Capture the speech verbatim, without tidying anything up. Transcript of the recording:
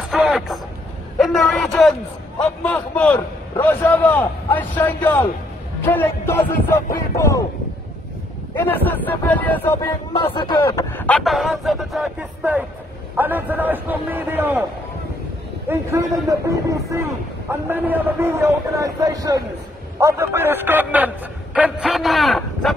Strikes in the regions of Makhmour, Rojava and Shengal, killing dozens of people. Innocent civilians are being massacred at the hands of the Turkish state and international media, including the B B C and many other media organizations of the British government, continue to